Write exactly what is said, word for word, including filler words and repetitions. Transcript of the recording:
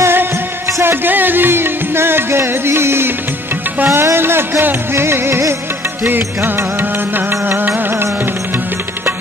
सगरी नगरी बालक है ठिकाना।